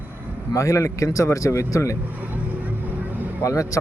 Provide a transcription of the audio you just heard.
మహిళల్ని కించపరిచే వ్యక్తుల్ని వాళ్ళ మీద.